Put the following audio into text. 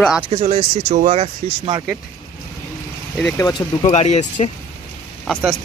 আজকে চলে এসেছি চৌবাগা ফিশ মার্কেট। এই দেখতে পাচ্ছ দুটো গাড়ি এসছে, আস্তে আস্তে।